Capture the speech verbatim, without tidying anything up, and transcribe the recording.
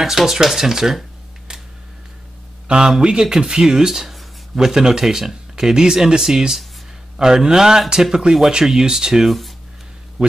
Maxwell stress tensor, um, we get confused with the notation. Okay, these indices are not typically what you're used to with.